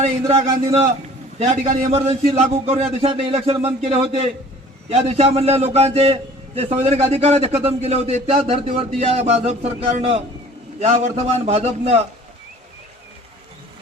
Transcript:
इंदिरा गांधीनं त्या ठिकाणी इमर्जन्सी लागू करून या देशातले इलेक्शन बंद केले होते. या देशामधल्या लोकांचे जे संवैधानिक अधिकार आहेत ते खतम केले होते. त्याच धर्तीवरती या भाजप सरकारनं, या वर्तमान भाजपनं.